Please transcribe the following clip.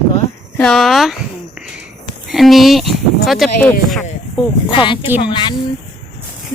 เหรอ อันนี้เขาจะปลูกผักปลูกของกิน ร้าน